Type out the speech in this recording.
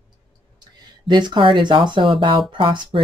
This card is also about prosperous.